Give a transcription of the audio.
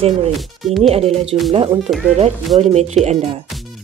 Generate. Ini adalah jumlah untuk berat volumetrik anda.